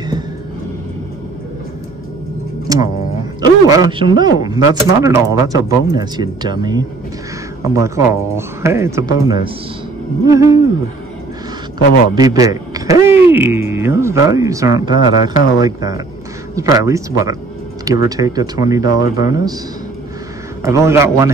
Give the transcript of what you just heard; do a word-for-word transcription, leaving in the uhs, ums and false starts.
Oh, oh, I don't know. That's not at all. That's a bonus, you dummy. I'm like, oh, hey, it's a bonus. Woohoo. Come on, be big. Hey, those values aren't bad. I kinda like that. It's probably at least, what, a, give or take a twenty dollar bonus? I've only got one.